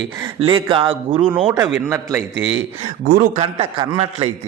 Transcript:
లేక గురు నోట విన్నట్లయితే, గురు కంట కన్నట్లయితే.